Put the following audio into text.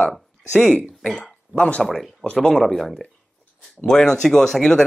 Sí, venga, vamos a por él. Os lo pongo rápidamente. Bueno, chicos, aquí lo tenemos.